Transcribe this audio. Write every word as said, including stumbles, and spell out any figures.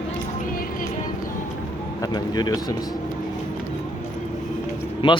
Hemen görüyorsunuz. Mas.